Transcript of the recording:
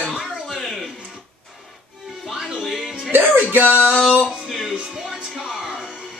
Ireland. Finally, there we go. New sports car.